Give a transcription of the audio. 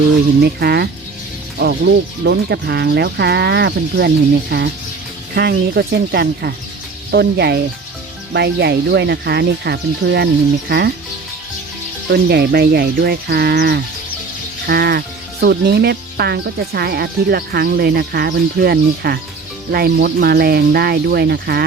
ยเห็นไหมคะ ออกลูกล้นกระถางแล้วค่ะ เพื่อนๆเห็นไหมคะ ข้างนี้ก็เช่นกันค่ะ ต้นใหญ่ ใบใหญ่ด้วยนะคะ นี่ค่ะเพื่อนๆเห็นไหมคะ ต้นใหญ่ใบใหญ่ด้วยค่ะ ค่ะ สูตรนี้แม่ปางก็จะใช้อาทิตย์ละครั้งเลยนะคะ เพื่อนๆนี่ค่ะ ไล่มดมาแรงได้ด้วยนะคะ